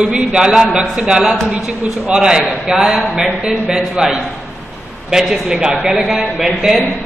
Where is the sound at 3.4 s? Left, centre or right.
Centre.